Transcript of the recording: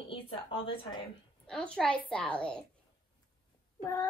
Eats it all the time. I'll try salad.